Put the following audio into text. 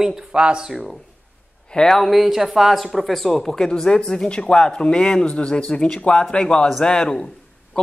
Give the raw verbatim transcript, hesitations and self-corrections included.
Muito fácil. Realmente é fácil, professor, porque duzentos e vinte e quatro menos duzentos e vinte e quatro é igual a zero.